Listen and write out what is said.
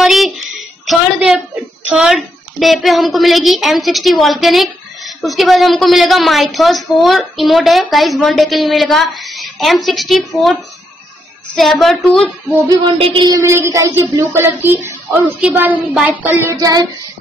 हमारी third day पे हमको मिलेगी M60 volcanic. उसके बाद हमको मिलेगा माइथोस 4 इमोट है guys, 1 day के लिए मिलेगा। M64 sabre tooth वो भी 1 डे के लिए मिलेगी गाइस, ये ब्लू कलर की। और उसके बाद हम बात कर ले जाए।